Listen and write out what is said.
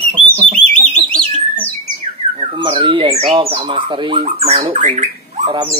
Aku meri entok tak masteri manuk ben ora muni.